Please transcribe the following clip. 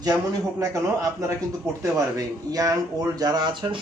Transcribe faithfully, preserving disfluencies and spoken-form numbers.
যেমনই হোক না কেন আপনারা কিন্তু পড়তে পারবেন। ইয়াং ওল্ড যারা আছেন।